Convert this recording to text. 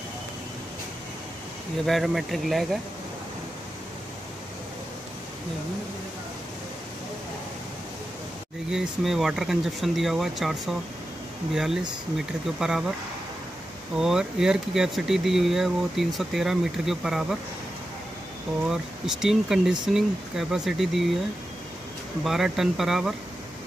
ये barometric lag है। देखिए इसमें वाटर कंजप्शन दिया हुआ है 442 मीटर के पर आवर, और एयर की कैपेसिटी दी हुई है वो 313 मीटर के पर आवर, और steam conditioning capacity दी हुई है 12 ton per hour.